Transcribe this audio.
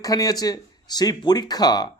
নিয়েছে, সেই পরীক্ষা।